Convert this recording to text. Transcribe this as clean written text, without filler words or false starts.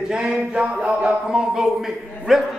James, John, y'all come on, go with me. Rest.